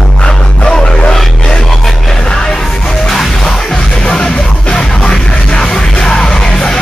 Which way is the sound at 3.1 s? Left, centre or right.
Centre.